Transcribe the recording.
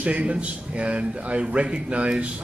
Statements, and I recognize.